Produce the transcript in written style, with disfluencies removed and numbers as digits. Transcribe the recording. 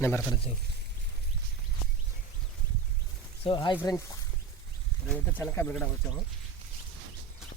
నేను పెడతాను. So hi friends, మేమైతే చెనక్కాయ పెరగడానికి వచ్చాము.